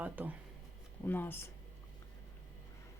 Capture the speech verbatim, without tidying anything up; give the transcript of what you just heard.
У нас.